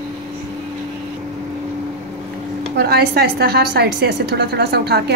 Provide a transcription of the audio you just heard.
और आहिस्ता आहिस्ता हर साइड से ऐसे थोड़ा थोड़ा सा उठा के।